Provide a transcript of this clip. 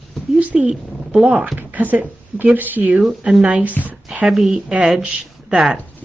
Use the block because it gives you a nice heavy edge that